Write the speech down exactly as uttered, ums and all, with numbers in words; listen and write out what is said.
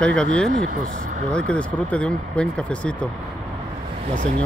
Caiga bien y pues por ahí que disfrute de un buen cafecito la señora.